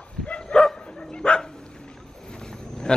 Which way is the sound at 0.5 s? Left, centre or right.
Left.